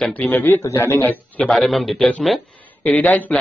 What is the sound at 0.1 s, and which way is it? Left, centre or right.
Speech, left.